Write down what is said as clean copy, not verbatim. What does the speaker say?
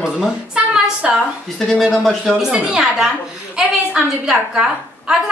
O zaman. Sen başla. İstediğim yerden başlayabiliyor muyum? İstediğin yerden. Evet amca, bir dakika.